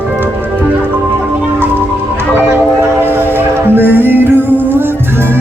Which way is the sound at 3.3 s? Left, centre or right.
Right.